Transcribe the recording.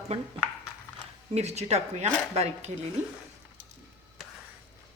आपण मिरची टाकूया बारीक केलेली.